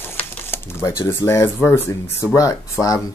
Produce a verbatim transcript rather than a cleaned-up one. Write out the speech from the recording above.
Go back to this last verse in Sirach five and